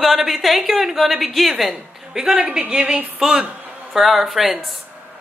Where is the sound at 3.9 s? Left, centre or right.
Centre.